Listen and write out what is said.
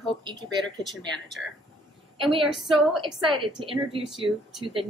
Hope Incubator Kitchen Manager. And we are so excited to introduce you to the